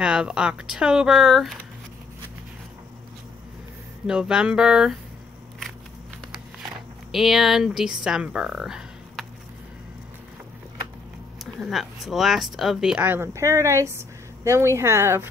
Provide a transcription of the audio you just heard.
Have October, November, and December. And that's the last of the Island Paradise. Then we have